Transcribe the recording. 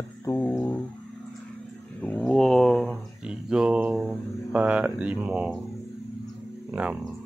1, 2, 3, 4, 5, 6.